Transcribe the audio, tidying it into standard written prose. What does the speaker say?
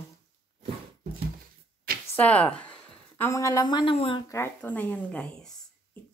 So, ang mga laman ng mga karton na yan, guys.